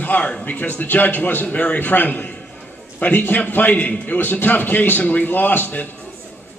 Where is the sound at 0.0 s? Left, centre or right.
Left.